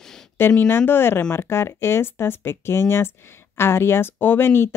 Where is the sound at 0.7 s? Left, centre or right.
Left.